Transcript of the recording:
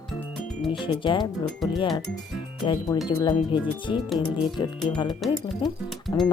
মিশে যায়। ব্রোকলি আর পেঁয়াজ মরিচ যেগুলো আমি ভেজেছি তেল দিয়ে চটকিয়ে ভালো করে এগুলোকে আমি।